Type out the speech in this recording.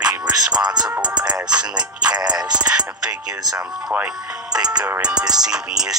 Be responsible, passing the cash and figures. I'm quite thicker and deceivious.